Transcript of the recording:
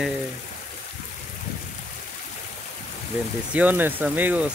Bendiciones, amigos.